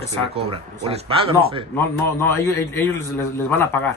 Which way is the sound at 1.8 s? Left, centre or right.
Centre.